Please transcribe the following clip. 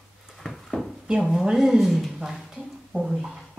Jawohl, warte. Ui.